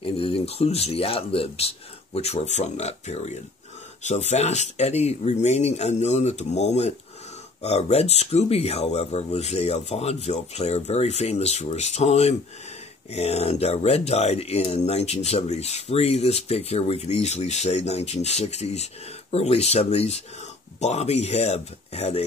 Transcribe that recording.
And it includes the ad-libs, which were from that period. So Fast Eddie remaining unknown at the moment. Red Scoobie, however, was a vaudeville player, very famous for his time. And Red died in 1973. This pick here, we could easily say 1960s, early 70s. Bobby Hebb had a